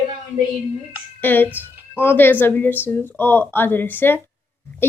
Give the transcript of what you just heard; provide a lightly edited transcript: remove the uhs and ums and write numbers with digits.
Oyunda 23. Evet. Ona da yazabilirsiniz o adrese.